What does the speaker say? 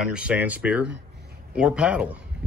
Your sand spear or paddle.